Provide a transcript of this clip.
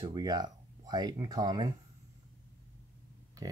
So we got white and common. Okay,